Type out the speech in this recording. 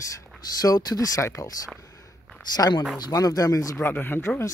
So two disciples. Simon was one of them, and his brother Andrew, and